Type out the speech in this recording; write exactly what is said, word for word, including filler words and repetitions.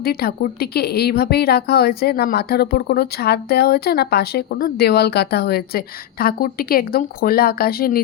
ঠাকুরটিকে এইভাবেই রাখা হয়েছে, না মাথার ওপর কোনো ছাদ দেওয়া হয়েছে, না পাশে কোনো দেওয়াল গাঁথা হয়েছে। ঠাকুরটিকে একদম খোলা আকাশের।